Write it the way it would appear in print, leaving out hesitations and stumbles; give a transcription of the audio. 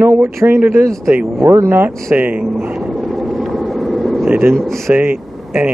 Know what train it is? They were not saying. They didn't say.